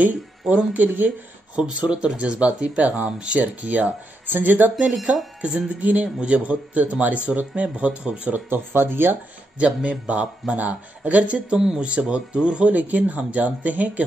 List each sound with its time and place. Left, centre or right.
0.7 s speech: right
1.8 s speech: centre
8.5 s speech: right
9.6 s speech: right
11.5 s speech: centre
12.7 s speech: right